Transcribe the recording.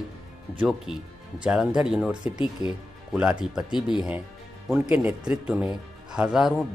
जो कि जालंधर यूनिवर्सिटी के कुलाधिपति भी हैं, उनके नेतृत्व में हजारों।